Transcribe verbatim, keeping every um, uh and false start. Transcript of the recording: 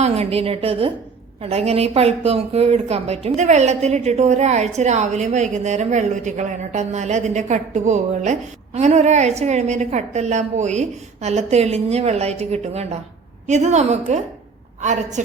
മാങ്ങണ്ടിനിട്ടത് കണ്ടോ, ഇങ്ങനെ ഈ പൾപ്പ് നമുക്ക് എടുക്കാൻ പറ്റും. ഇത് വെള്ളത്തിലിട്ടിട്ട് ഒരാഴ്ച രാവിലെയും വൈകുന്നേരം വെള്ളം ഊറ്റി കളയണം കേട്ടോ, എന്നാലേ അതിന്റെ കട്ട് പോവുള്ളൂ. അങ്ങനെ ഒരാഴ്ച കഴിയുമ്പോൾ അതിന്റെ കട്ടെല്ലാം പോയി നല്ല തെളിഞ്ഞ വെള്ളമായിട്ട് കിട്ടും കണ്ടോ. ഇത് നമുക്ക് അരച്ച്.